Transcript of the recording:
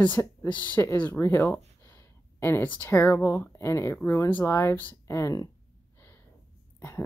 This shit is real, and it's terrible, and it ruins lives, and